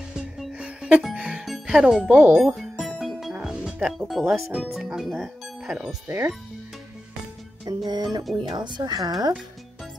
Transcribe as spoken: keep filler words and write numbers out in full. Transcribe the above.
Petal bowl um, with that opalescence on the petals there. And then we also have